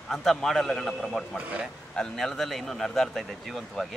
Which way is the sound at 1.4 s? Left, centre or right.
Centre.